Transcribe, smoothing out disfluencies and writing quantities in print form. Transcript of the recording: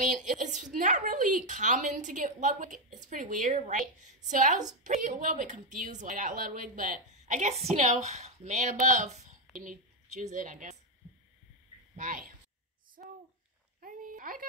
Mean, it's not really common to get Ludwig. It's pretty weird, right? So I was a little bit confused when I got Ludwig, but I guess, you know, the man above made me choose it, I guess. Bye. So, I mean, I got